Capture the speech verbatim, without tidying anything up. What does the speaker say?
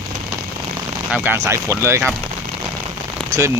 ท่ามกลางสายฝนเลยครับ ขึ้น